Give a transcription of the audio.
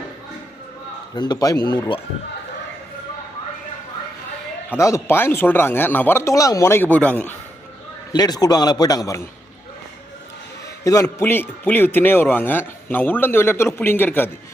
ரெண்டு பாய் 300 ரூவா. அதாவது பாயின்னு சொல்கிறாங்க, நான் வரத்துக்குள்ளே அவங்க முனைக்கு போயிடுவாங்க. லேடிஸ் கூப்பிடுவாங்களா, போயிட்டாங்க பாருங்கள். இது மாதிரி புளி விற்றுனே வருவாங்க. நான் உள்ளேருந்து வெளியே இடத்துல புளி இங்கே இருக்காது.